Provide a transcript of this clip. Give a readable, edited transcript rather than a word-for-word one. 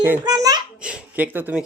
Cake তো তুমি।